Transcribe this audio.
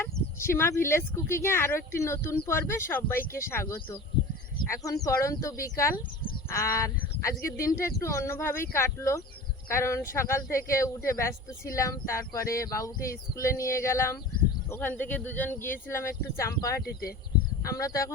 সীমা village কুকিংয়ে আরও একটি নতুন পর্বে সবাইকে স্বাগত। এখন পড়ন্ত বিকাল, আর আজকের দিনটা একটু অন্যভাবেই কাটলো, কারণ সকাল থেকে উঠে ব্যস্ত ছিলাম। তারপরে বাবুকে স্কুলে নিয়ে গেলাম, ওখান থেকে দুজন গিয়েছিলাম একটু চাম্পাহাটিতে। আমরা তো এখন